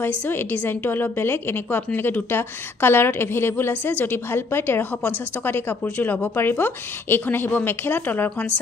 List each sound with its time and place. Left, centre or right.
0.0 s a woman's voice: left